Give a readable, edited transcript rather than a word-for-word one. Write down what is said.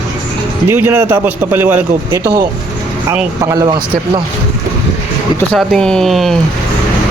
Hindi ko dyan natatapos, papaliwanag ko. Ito ho, ang pangalawang step, no. Ito sa ating